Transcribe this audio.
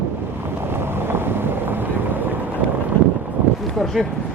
Коржи.